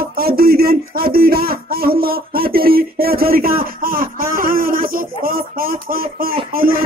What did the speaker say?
दुई दिन, दुई बा, हुम्म, तेरी छोरीका मासु अनुहार।